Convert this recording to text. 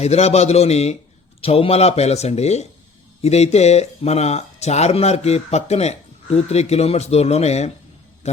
హైదరాబాద్లోని చౌమహల్లా ప్యాలెస్ అండి. ఇదైతే మన చార్మినార్కి పక్కనే 2-3 కిలోమీటర్స్ దూరంలోనే.